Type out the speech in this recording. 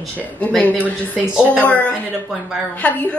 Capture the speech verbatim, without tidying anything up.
Shit. Mm-hmm. Like they would just say shit or, that ended up going viral. Have you